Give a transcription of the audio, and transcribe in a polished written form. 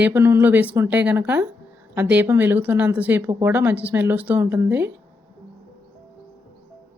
దీప నూనెలో వేసుకుంటే కనుక ఆ దీపం వెలుగుతున్నంతసేపు కూడా మంచి స్మెల్ వస్తూ ఉంటుంది.